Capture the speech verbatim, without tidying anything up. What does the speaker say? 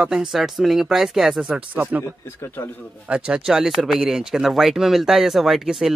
आते हैं शर्ट्स मिलेंगे। प्राइस क्या है ऐसे शर्ट्स का अपने को? इसका चालीस रुपये। अच्छा, चालीस रुपए की रेंज के अंदर। व्हाइट में मिलता है, जैसे व्हाइट की सेल।